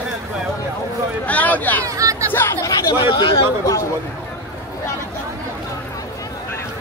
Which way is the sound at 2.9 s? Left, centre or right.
Left.